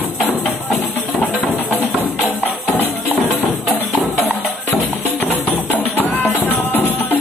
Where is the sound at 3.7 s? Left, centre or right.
Left.